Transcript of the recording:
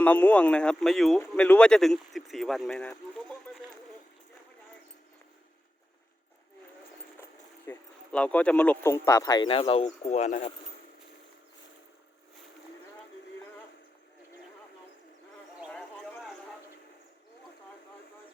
มะม่วงนะครับไม่รู้ว่าจะถึง 14 วันไหมนะครับ โอเคเราก็จะมาหลบตรงป่าไผ่นะเรากลัวนะครับ